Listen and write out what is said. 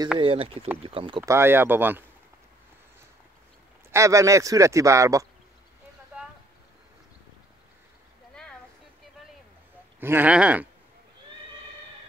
Izéje neki, tudjuk, amikor pályába van. Ebben megyek szüreti bárba. Én meg a... De nem, a szürkével én megyek. Nem.